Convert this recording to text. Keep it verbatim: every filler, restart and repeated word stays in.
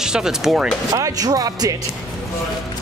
Stuff that's boring. I dropped it.